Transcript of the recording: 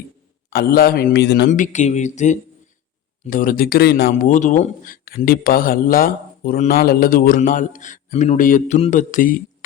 அல்லாஹ்வின் மீது நம்பிக்கை வைத்து இந்த ஒரு திக்ரை நாம் ஓதுவோம். கண்டிப்பாக அல்லாஹ் ஒரு நாள் அல்லது ஒரு நாள் நம்மினுடைய துன்பத்தை